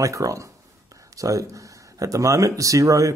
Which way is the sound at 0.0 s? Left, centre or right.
Right.